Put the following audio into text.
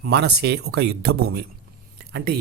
మనసే ఒక యుద్ధభూమి. అంటే.